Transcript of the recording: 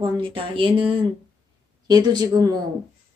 합니다. 얘도 지금 뭐.